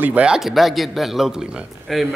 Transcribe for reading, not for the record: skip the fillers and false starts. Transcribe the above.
Man. I cannot get nothing locally, man. Hey, man.